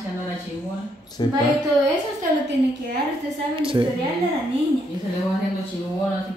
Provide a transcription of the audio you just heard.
No era chibola. Sí, vaya, todo eso usted lo tiene que dar, usted sabe el historial de la niña. Y se le va haciendo chibola, así.